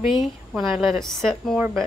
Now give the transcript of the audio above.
Be when I let it sit more, but